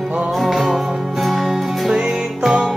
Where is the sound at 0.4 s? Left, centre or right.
Centre.